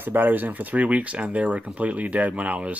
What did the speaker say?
The batteries in for 3 weeks and they were completely dead when I was